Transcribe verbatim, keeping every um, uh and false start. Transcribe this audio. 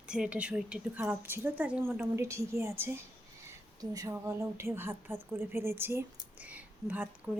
ছেলেটার শরীরটা একটু খারাপ ছিল, তো আজকে মোটামুটি ঠিকই আছে। তো সকালবেলা উঠে ভাত ফাত করে ফেলেছি, ভাত করে।